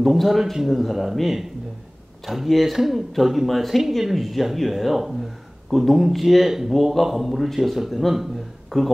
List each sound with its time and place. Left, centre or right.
0.0 s speech: centre